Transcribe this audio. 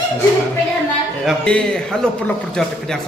Hello paralok parajor, te pdiang.